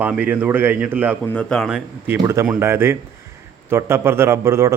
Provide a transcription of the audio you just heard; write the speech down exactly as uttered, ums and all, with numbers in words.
പാമ്പിരിയന്തോട് കഴിഞ്ഞിട്ടുള്ള ആ കുന്നത്താണ് തീപിടുത്തമുണ്ടായത്. തൊട്ടപ്പുറത്ത് റബ്ബർ തോട്ടം.